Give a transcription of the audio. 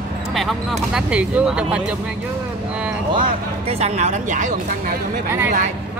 Các bạn không đánh thì cứ chụp hình chụp chứ. Ủa cái sân nào đánh giải còn sân nào cho mấy bạn like?